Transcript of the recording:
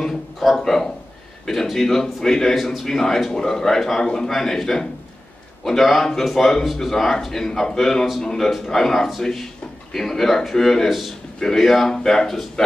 Cogwell mit dem Titel Three Days and Three Nights oder 3 Tage und 3 Nächte. Und da wird Folgendes gesagt in April 1983 dem Redakteur des Berea Baptist.